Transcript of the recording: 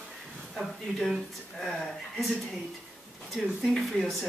You don't hesitate to think for yourself.